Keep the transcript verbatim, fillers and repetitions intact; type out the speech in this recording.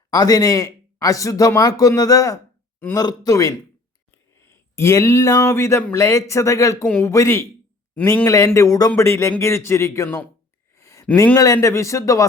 അതിനെ അശുദ്ധമാക്കുന്നത് നിർത്തുവിൻ. എല്ലാവിധ മ്ലേച്ഛതകൾക്കും ഉപരി നിങ്ങൾ എന്റെ ഉടമ്പടി ലംഘിച്ചിരിക്കുന്നു. നിങ്ങൾ എന്റെ വിശുദ്ധ.